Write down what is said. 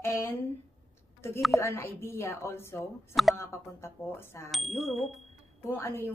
And to give you an idea also sa mga papunta po sa Europe, kung ano yung